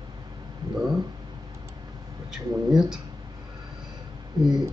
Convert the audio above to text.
Да. Почему нет? И